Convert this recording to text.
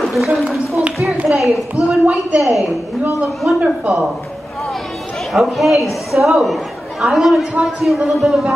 For showing some school spirit today. It's Blue and White Day, and you all look wonderful. Okay, so I want to talk to you a little bit about